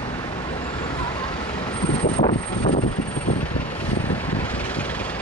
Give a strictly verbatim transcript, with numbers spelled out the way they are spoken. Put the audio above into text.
(no speech)